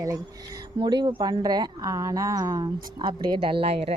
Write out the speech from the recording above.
முடிவு பண்ணுறேன், ஆனால் அப்படியே டல்லாயிடுறேன்.